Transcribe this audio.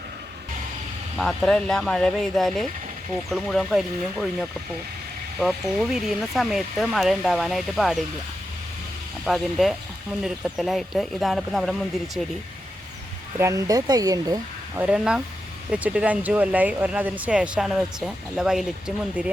മാത്രമല്ല മഴ പെയ്താൽ പൂക്കൾ മുഴുവൻ കരിഞ്ഞും കൊഴിഞ്ഞൊക്കെ പോകും. അപ്പോൾ പൂ വിരിയുന്ന സമയത്ത് മഴ ഉണ്ടാവാനായിട്ട് പാടില്ല. അപ്പോൾ അതിന്റെ മുന്നൊരുക്കത്തിലായിട്ട് ഇതാണിപ്പോൾ നമ്മുടെ മുന്തിരിച്ചെടി. രണ്ട് തൈയുണ്ട്. ഒരെണ്ണം വെച്ചിട്ടൊരു 5 കൊല്ലമായി, ഒരെണ്ണം അതിന് ശേഷമാണ് വെച്ചത്. നല്ല വയലറ്റ് മുന്തിരി.